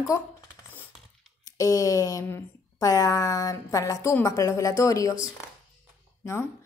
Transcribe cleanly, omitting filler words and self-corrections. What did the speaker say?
Para las tumbas, para los velatorios, ¿no?